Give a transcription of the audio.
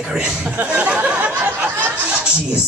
Cigarette. Jeez.